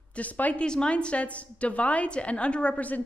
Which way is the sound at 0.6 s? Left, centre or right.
Centre.